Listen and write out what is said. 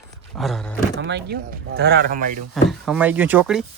અરે અરે. હમાઈ ગયું, ધરાર હમાડ્યું. હમાઈ ગયું ચોકડી.